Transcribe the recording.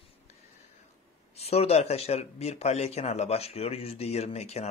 Soruda arkadaşlar bir paralel kenarla başlıyor. %20 kenar.